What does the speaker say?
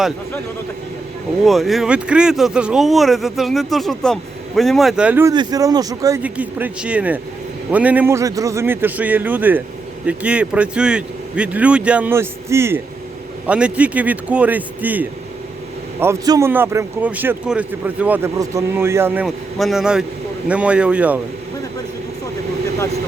На жаль, воно так і є. О, і відкрито, це ж говориться, це ж не то, що там, понімаєте, а люди все одно шукають якісь причини. Вони не можуть зрозуміти, що є люди, які працюють від людяності, а не тільки від користі. А в цьому напрямку взагалі від користі працювати просто, ну, в мене навіть немає уяви. У мене перший 200 був в 15.